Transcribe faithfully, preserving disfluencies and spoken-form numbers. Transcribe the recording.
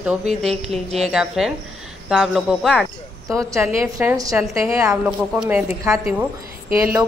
तो भी देख लीजिएगा फ्रेंड। तो आप लोगों को आगे तो चलिए फ्रेंड्स चलते हैं, आप लोगों को मैं दिखाती हूँ। ये लोग।